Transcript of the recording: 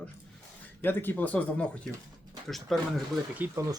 Я такий пилосос давно хотів. Тож тепер у мене вже буде такий пилосос.